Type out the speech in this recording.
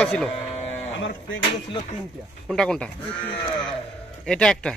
ছিল? আমার প্যাকেজে ছিল তিনটা। কোনটা কোনটা? এটা একটা।